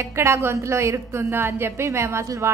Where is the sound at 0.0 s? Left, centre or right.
Right.